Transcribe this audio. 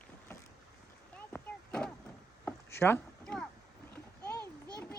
Що?